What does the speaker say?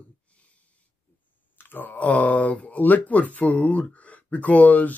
liquid food because